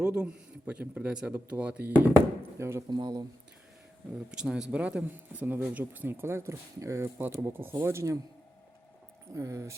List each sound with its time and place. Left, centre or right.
0.0 s speech: centre
2.4 s speech: right
2.9 s speech: right
4.3 s speech: centre; by 7.0 s right
7.0 s speech: right
9.3 s speech: right